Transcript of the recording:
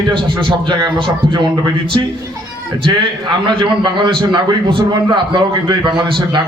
আসলে সব জায়গায় আমরা সব পুজো মণ্ডপে দিচ্ছি যে আমরা যেমন বাংলাদেশের নাগরিক মুসলমানরা, আপনারাও কিন্তু এই বাংলাদেশের নাগরিক।